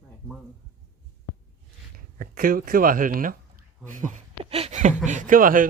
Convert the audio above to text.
8 มื้อ คือว่าหึงเนาะ เฮิงบ่ คือว่าหึง